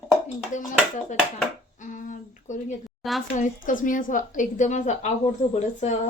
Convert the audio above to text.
एकदम मस्त असं छान करून घेतलं. असं इतकंच मी असं एकदम असं आवडतो.